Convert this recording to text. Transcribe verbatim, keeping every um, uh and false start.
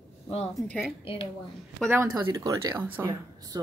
Well, Okay. either one. Well, that one tells you to go to jail, so. Yeah, so.